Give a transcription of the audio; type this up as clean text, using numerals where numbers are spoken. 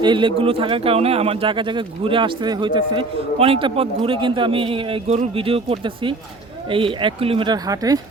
এই লেকগুলো থাকার কারণে আমার জায়গায় জায়গায় ঘুরে আসতে হইতেছে। অনেকটা পথ ঘুরে কিন্তু আমি এই গরুর ভিডিও করতেছি এই 1 কিলোমিটার হাটে।